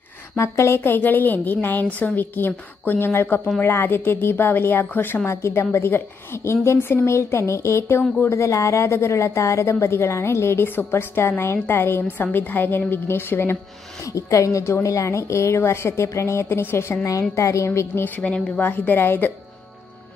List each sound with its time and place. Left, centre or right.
0.4 s a woman's voice: left
0.7 s a woman's voice: left
14.0 s a woman's voice: left
14.6 s a woman's voice: left
17.0 s a woman's voice: left
18.0 s a woman's voice: left